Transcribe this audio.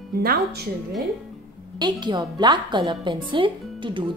Now children, take your black color pencil to do